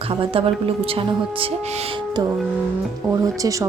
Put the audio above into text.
খাবার দাবারগুলো গুছানো হচ্ছে। তো ওর হচ্ছে সব।